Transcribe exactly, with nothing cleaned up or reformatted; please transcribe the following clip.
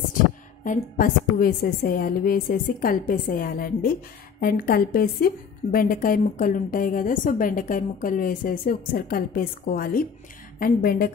And పసుపు వేసేసేయాలి. వేసేసి కలిపేసేయాలండి. And కలిపేసి బెండకాయ ముక్కలు ఉంటాయి కదా, సో బెండకాయ ముక్కలు వేసేసి ఒకసారి కలిపేసుకోవాలి. అండ్ బెండకాయ.